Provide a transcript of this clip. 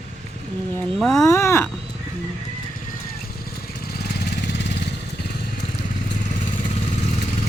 Ayan, ma.